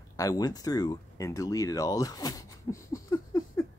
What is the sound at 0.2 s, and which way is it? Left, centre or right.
Speech, centre.